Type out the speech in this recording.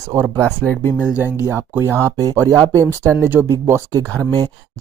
और ब्रेसलेट भी मिल जाएंगी आपको यहाँ पे। और यहाँ पे एमस्टैन ने जो बिग बॉस के घर में